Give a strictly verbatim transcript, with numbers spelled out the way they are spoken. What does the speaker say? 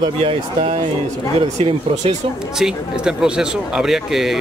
Todavía está, eh, se pudiera decir, en proceso. Sí, está en proceso. Habría que